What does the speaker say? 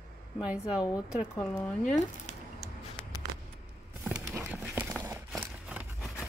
Mais a outra colônia.